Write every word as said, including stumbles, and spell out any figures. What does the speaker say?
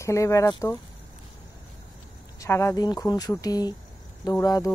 খেলে বেড়াতো, সারাদিন খুনসুটি, দৌড়া।